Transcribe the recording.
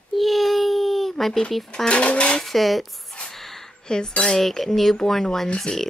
Yay! My baby finally fits his like newborn onesie.